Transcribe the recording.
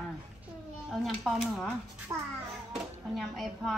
អូញ៉ាំប៉ោមហ្នឹងហ៎?អូញ៉ាំ apple។